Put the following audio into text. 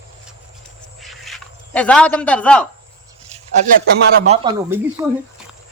એ જાઓ તમ તાર જાઓ. એટલે તમારા બાપાનો બગીચો છે?